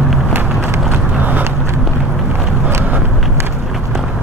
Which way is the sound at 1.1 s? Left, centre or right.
Right.